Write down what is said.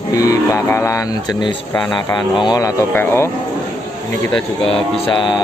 Di bakalan jenis peranakan ongol atau PO ini kita juga bisa